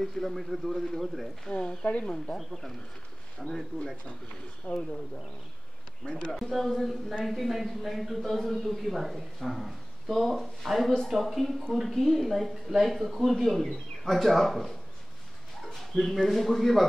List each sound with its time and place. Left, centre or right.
0.0 s speech: centre
1.4 s speech: left
2.0 s speech: centre
4.7 s speech: left
6.0 s speech: left
6.3 s speech: centre
15.8 s speech: centre